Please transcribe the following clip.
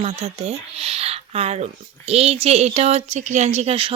মাথাতে। আর এই যে এটা হচ্ছে ক্রিয়াংশিকার।